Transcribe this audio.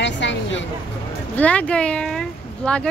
Para saan yan? Vlogger. Vlogger.